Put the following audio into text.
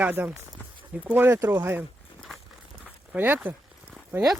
Рядом. Нікого не трогаємо. Понятно? Понятно?